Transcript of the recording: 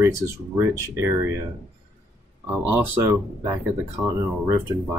Creates this rich area. Also, back at the continental rift environment.